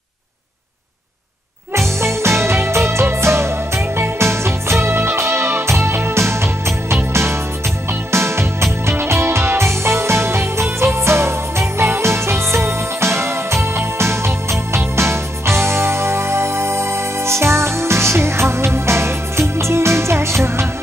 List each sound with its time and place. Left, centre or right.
1.7 s music: right
8.1 s music: right